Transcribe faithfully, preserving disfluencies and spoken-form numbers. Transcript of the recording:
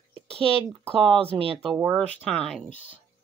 Kid calls me at the worst times.